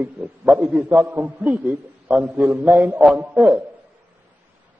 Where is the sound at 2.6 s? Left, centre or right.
Centre.